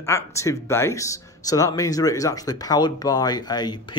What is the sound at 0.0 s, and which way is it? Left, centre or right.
Speech, centre.